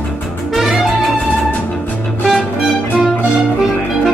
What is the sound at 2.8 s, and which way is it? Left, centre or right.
Music, left.